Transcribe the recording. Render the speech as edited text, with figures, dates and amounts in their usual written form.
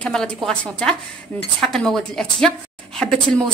نكمل la décoration تاعه. نسحق المواد الآتية: حبه الموز.